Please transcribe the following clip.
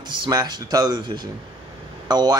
To smash the television. And why?